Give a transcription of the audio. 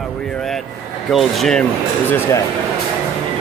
We are at Gold's Gym. Who's this guy?